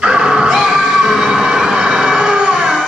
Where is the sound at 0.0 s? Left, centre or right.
Right.